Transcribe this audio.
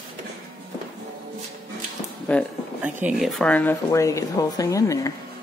But I can't get far enough away to get the whole thing in there.